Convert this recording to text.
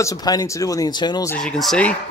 Got some painting to do on the internals, as you can see.